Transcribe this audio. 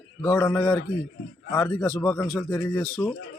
గౌడ్ అన్నగారికి హార్దిక శుభాకాంక్షలు తెలియజేస్తూ.